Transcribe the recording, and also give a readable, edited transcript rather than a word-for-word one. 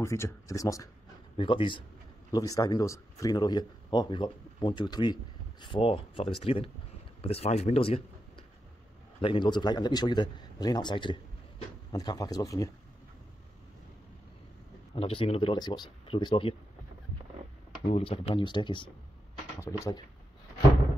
Cool feature to this mosque. We've got these lovely sky windows, 3 in a row here. Oh, we've got 1, 2, 3, 4. I thought there was 3 then, but there's 5 windows here, letting in loads of light. And let me show you the rain outside today and the car park as well from here. And I've just seen another door. Let's see what's through this door here. Oh, looks like a brand new staircase. That's what it looks like.